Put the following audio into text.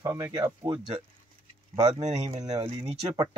है कि आपको बाद में नहीं मिलने वाली। नीचे पट्टा।